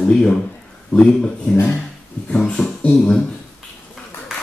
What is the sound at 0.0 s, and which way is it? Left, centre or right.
Speech, centre.